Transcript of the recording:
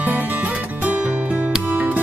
(no speech)